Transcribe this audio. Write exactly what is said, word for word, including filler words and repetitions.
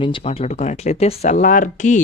గురించి మాట్లాడుకున్నట్లయితే సలార్కి.